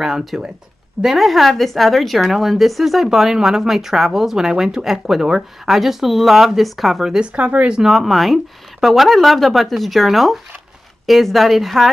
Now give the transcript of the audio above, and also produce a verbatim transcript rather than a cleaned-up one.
Around to it. Then I have this other journal, and this is I bought in one of my travels when I went to Ecuador. I just love this cover. This cover is not mine, but what I loved about this journal is that it had